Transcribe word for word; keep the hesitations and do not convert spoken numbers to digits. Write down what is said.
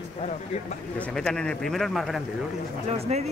Que se metan en el primero, es más grande, el orden es más grande.